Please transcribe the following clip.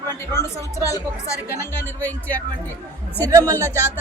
2 సంవత్సరాలకు ఒకసారి ఘనంగా నిర్వహించేటువంటి సిర్రమల్ల జాతర.